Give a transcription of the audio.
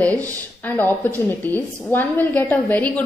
And opportunities, one will get a very good.